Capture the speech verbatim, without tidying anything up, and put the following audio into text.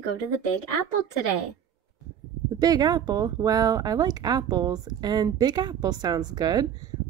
Go to the Big Apple today? The Big Apple? Well, I like apples, and Big Apple sounds good.